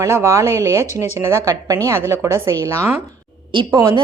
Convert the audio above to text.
வாழை இலையை சின்ன சின்னதாக கட் பண்ணி அதில் கூட செய்யலாம். இப்போ வந்து